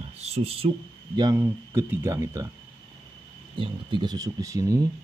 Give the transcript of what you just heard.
Susuk yang ketiga mitra. Yang ketiga susuk di sini.